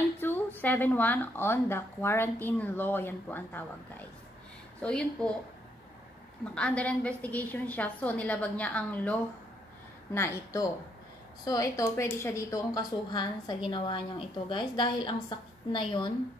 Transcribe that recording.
9271 on the quarantine law. Yan po ang tawag, guys. So, yun po. Naka-under investigation siya. So, nilabag niya ang law na ito. So, ito, pwede siya dito ang kasuhan sa ginawa niyang ito, guys. Dahil ang sakit na yon.